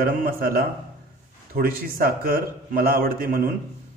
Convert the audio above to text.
गरम मसाला, थोडीशी साखर मला आवडते म्हणून.